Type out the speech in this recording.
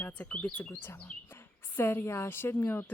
Kobiecego ciała. Seria 7.